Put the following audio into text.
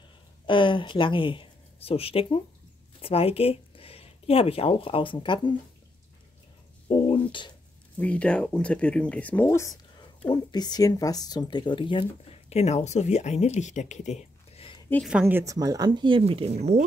Lange so Stecken, Zweige, die habe ich auch aus dem Garten. Und wieder unser berühmtes Moos und ein bisschen was zum Dekorieren, genauso wie eine Lichterkette. Ich fange jetzt mal an hier mit dem Moos.